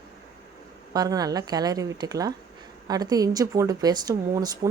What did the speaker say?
பாருங்கள், நல்லா கிளறி விட்டுக்கலாம். அடுத்து இஞ்சி பூண்டு பேஸ்ட்டு 3 ஸ்பூன்.